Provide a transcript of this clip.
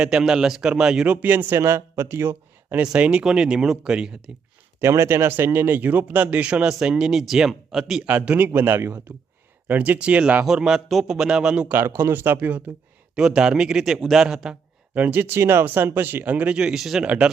તેમના લશ્કરમાં યુરોપિયન સેનાપતિઓ અને સૈનિકોની નિમણૂક કરી હતી. તેમણે તેના સૈન્યને યુરોપના દેશોના સૈન્યની જેમ અતિ આધુનિક બનાવ્યું હતું. રણજીતસિંહે લાહોરમાં તોપ બનાવવાનું કારખાનું સ્થાપ્યું હતું. તેઓ ધાર્મિક રીતે ઉદાર હતા. રણજીતસિંહના અવસાન પછી અંગ્રેજોએ ઈસવીસન 1800.